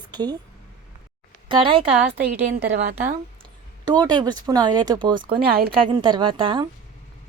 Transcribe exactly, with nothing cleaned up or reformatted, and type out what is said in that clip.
కడాయి కాస్త హీట్ అయిన తర్వాత two table spoon oil అయితే పోసుకొని, ఆయిల్ కాగిన తర్వాత.